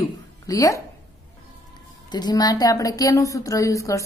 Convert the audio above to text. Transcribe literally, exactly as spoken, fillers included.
Clear? તેથી માટે આપણે કેનું સૂત્ર યુઝ કરશું?